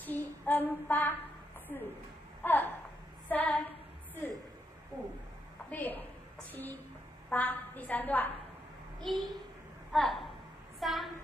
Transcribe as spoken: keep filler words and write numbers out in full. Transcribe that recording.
七 N 八四二三四五六七八，第三段，一二三。